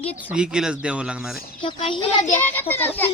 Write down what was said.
एकीलाच द्यावं लागणार आहे. हे काय हिला द्या, हे काय.